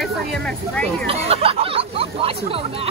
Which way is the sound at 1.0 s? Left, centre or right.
Right.